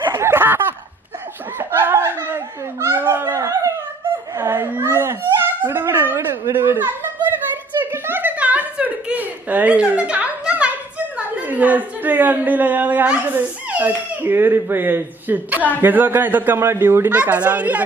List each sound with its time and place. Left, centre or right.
0.0 s a sound: right
15.8 s a man's voice: right
17.1 s a man's voice: centre